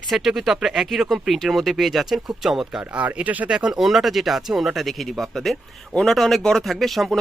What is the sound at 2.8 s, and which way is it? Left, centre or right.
Speech, right.